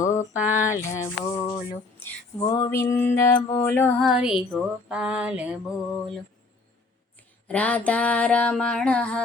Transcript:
ગોપાલ બોલો, ગોવિંદ બોલો હરિ ગોપાલ બોલો, રાધા રમણ.